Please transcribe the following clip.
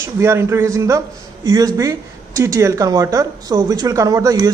We are introducing the USB TTL converter, so which will convert the